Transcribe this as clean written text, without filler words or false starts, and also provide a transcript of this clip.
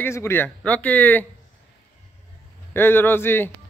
গেছে কুড়িয়া রকি, এই যে রোজি।